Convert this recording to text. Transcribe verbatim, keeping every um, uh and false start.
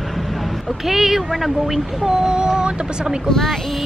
Okay, we're now going home. Tapos na kami kumain.